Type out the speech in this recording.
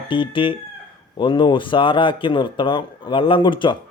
ആട്ടിയിട്ട് ഒന്ന് ഉഷാറാക്കി നിർത്തണം. വെള്ളം കുടിച്ചോ.